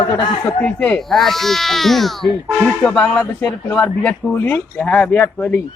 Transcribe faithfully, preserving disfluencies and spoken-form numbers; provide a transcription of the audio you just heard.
ওটা কি সত্যি হয়েছে? হ্যাঁ, ঠিক। ঠিক ঠিক। ঠিক। তো বাংলাদেশের প্লেয়ার বিরাট কোহলি। হ্যাঁ, বিরাট কোহলি।